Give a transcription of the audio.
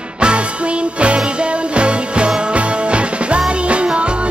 Ice cream, teddy bear and lollipop. Riding on.